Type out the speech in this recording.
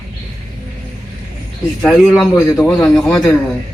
তাইও লম্বা হয়েছে তখন আমি কমাতে পারবো।